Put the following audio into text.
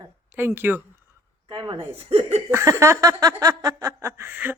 Thank you. काय म्हणायचं?